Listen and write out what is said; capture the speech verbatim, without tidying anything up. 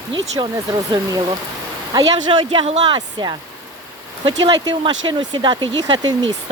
Нічого не зрозуміло. А я вже одяглася. Хотіла йти в машину сідати, їхати в місто.